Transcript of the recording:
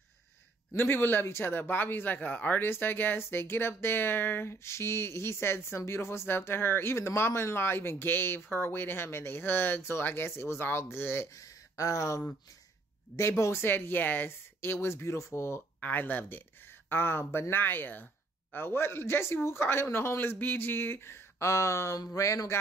Them people love each other. Bobby's like an artist, I guess. They get up there. He said some beautiful stuff to her. Even the mama-in-law even gave her away to him and they hugged. So I guess it was all good. They both said yes. It was beautiful. I loved it. Benaiah, what Jesse Wu call him? The homeless BG. Random guy.